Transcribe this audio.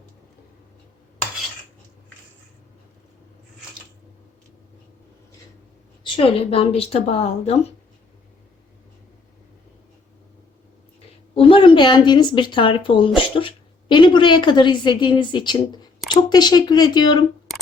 Şöyle ben bir tabağa aldım. Umarım beğendiğiniz bir tarif olmuştur. Beni buraya kadar izlediğiniz için çok teşekkür ediyorum.